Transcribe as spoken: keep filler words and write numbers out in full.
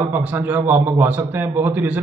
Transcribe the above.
पाकिस्तान जो है वो आप मंगवा सकते हैं। बहुत ही।